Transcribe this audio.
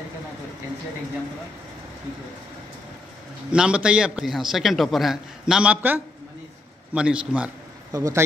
करना तो NCERT exam थोड़ा ठीक है। नाम बताइए आपका। हाँ, सेकंड टॉपर हैं। नाम आपका? मनीष कुमार। तो बताइए।